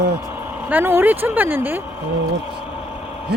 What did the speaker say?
나는 올해 처음 봤는데.